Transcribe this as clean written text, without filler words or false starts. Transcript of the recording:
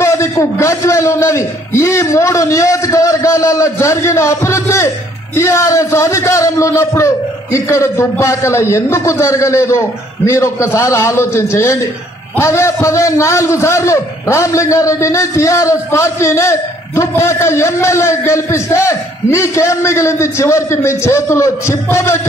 దిక్కు గజ్వేల్ ఉన్నది. ఈ 3 నియోజకవర్గాలలో జరిగిన అభివృద్ధి టీఆర్ఎస్ అధికారంలో ఉన్నప్పుడు ఇక్కడ దుబ్బాకల ఎందుకు జరగలేదు? మీరు ఒక్కసారి ఆలోచన చేయండి. పదే పదే 4 సార్లు రామలింగారెడ్డిని, టీఆర్ఎస్ పార్టీని దుబ్బాక ఎమ్మెల్యే గెలిపిస్తే మీకేం మిగిలింది? చివరికి మీ చేతిలో చిప్పబెట్టి.